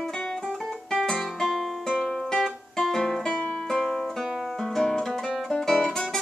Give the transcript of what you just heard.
(no speech)